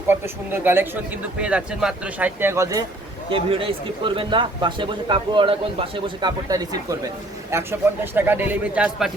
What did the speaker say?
কত সুন্দর কালেকশন কিন্তু পেয়ে যাচ্ছেন মাত্র 60 টাকা গজে। কে ভিডিওটা স্কিপ করবেন না, বাসায় বসে কাপড় অর্ডার করবেন, বাসায় বসে কাপড়টা রিসিভ করবেন। 150 টাকা ডেলিভারি চার্জ পাঠিয়ে।